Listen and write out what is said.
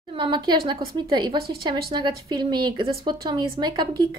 Mam makijaż na kosmitę i właśnie chciałam jeszcze nagrać filmik ze swatchami z Makeup Geek.